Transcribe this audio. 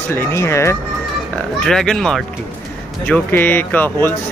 लेनी है dragon mart की, जो कि एक होल।